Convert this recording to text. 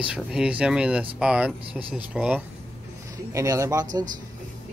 He's showing me the spots. This is cool. Any other boxes?